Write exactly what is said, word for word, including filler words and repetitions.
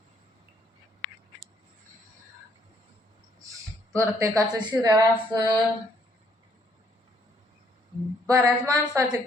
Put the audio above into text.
प्रत्येकाचं शरीर असं बऱ्याच माणसाचे.